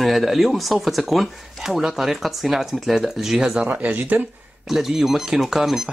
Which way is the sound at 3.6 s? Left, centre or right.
Right.